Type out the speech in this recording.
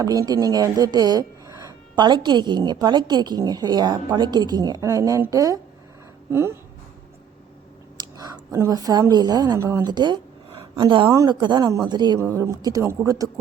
அப்படின்ட்டு நீங்கள் வந்துட்டு பழக்கிருக்கீங்க, சரியா? பழக்கிருக்கீங்க. ஆனால் என்னன்ட்டு நம்ம ஃபேமிலியில் நம்ம வந்துட்டு அந்த ஆணுக்கு தான் நம்ம வந்துட்டு ஒரு முக்கியத்துவம் கொடுத்து.